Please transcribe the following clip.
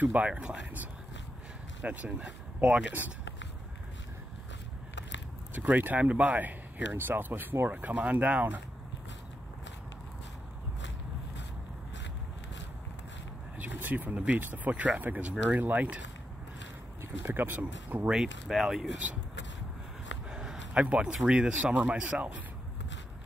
Two buyer clients. That's in August. It's a great time to buy here in Southwest Florida. Come on down. As you can see from the beach, the foot traffic is very light. You can pick up some great values. I've bought three this summer myself.